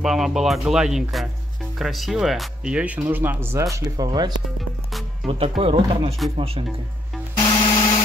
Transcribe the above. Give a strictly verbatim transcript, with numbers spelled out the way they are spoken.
Она была гладенькая, красивая, ее еще нужно зашлифовать вот такой роторной шлифмашинкой.